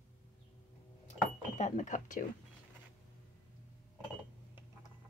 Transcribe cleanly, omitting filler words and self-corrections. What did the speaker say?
Put that in the cup too.